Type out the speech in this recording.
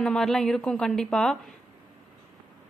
அந்த மாதிரிலாம் இருக்கும் கண்டிப்பாக.